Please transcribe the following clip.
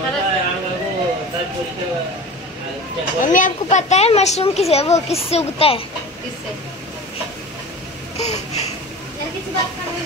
Mummy, आपको पता है मशरूम किससे उगता है? किससे?